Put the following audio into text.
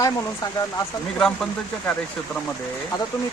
काय म्हणून सांगा असाल? मी ग्रामपंचायतच्या कार्यक्षेत्रामध्ये आता तुम्ही.